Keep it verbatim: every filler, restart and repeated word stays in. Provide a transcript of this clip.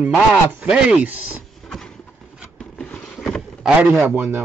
My face. I already have one, though.